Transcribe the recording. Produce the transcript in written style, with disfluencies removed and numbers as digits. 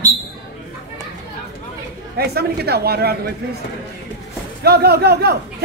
Hey, somebody get that water out of the way, please. Go, go, go, go.